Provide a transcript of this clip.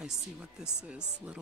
I see what this is. Little.